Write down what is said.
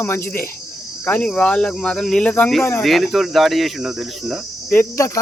మంచిదే, కానీ వాళ్ళకు మాత్రం నిలతంగా. దేనితో దాడి చేసిండో తెలిసిందా? పెద్ద.